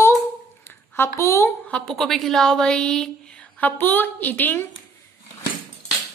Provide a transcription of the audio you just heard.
हप्पू, हप्पू को भी खिलाओ भाई। हप्पू ईटिंग।